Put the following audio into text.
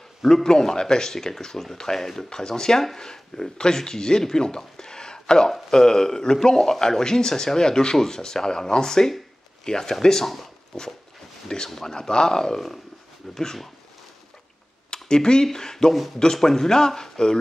Le plomb dans la pêche, c'est quelque chose de très, très ancien, très utilisé depuis longtemps. Alors, le plomb, à l'origine, ça servait à deux choses. Ça servait à lancer et à faire descendre, au fond. Descendre un appât, le plus souvent. Et puis, donc, de ce point de vue-là,